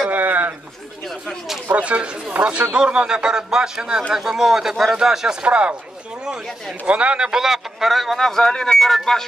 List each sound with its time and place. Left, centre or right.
0.1 s a sound: right
1.8 s speech: right
5.4 s speech: right
6.9 s speech: right; by 8.2 s centre
8.2 s speech: centre